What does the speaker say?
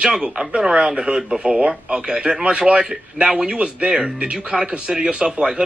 Jungle. I've been around the hood before. Okay. Didn't much like it. Now, when you was there, did you kind of consider yourself like hood?